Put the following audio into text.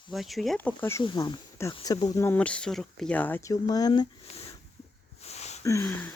Бачу, я й покажу вам. Так, це був номер 45 у мене.